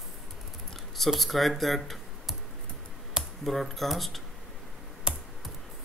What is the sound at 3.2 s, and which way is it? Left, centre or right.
Computer keyboard, centre.